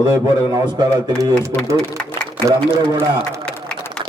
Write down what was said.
హృదయపూర్వక నమస్కారాలు తెలియజేసుకుంటూ మీరందరూ కూడా.